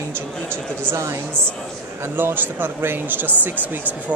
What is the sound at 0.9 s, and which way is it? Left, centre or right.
Speech, right.